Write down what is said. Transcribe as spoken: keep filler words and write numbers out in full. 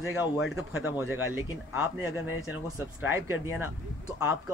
जाएगा, world cup ख़त्म हो जाएगा, लेकिन आपने अगर मेरे चैनल को सब्सक्राइब कर दिया ना तो आपका।